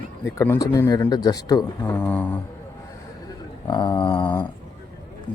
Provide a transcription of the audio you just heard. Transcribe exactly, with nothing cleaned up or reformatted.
ఇక్కడ నుంచి మేము ఏంటంటే జస్ట్.